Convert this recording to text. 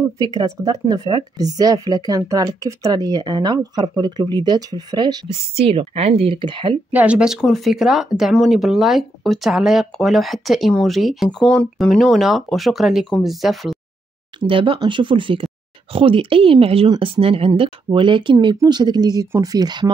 فكرة تقدر تنفعك بزاف لا كان طرالك كيف طرا ليا أنا وخربقوا لك الوليدات في الفراش بالستيلو. عندي لك الحل. لا عجبتكم الفكرة دعموني بال like والتعليق ولو حتى ايموجي، نكون ممنونه وشكرا لكم بزاف. دابا نشوفوا الفكرة. خذي اي معجون أسنان عندك، ولكن ما يكونش هذاك اللي كيكون فيه الحمار.